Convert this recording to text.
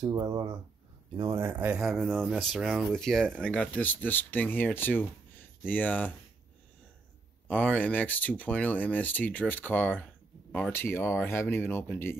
Too, I wanna, you know what I haven't messed around with yet. I got this thing here too, the RMX 2.0 MST Drift Car RTR. I haven't even opened it.